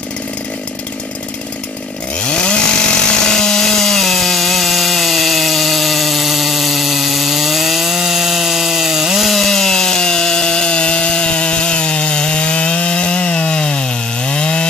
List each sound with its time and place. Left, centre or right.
2.1 s chainsaw: centre
3.3 s sawing: centre
9.3 s sawing: centre